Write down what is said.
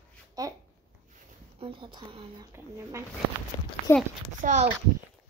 Okay, never mind. Okay, so.